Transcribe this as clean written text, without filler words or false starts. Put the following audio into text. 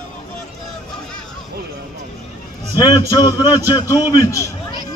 Sljedeće od braće Tumić.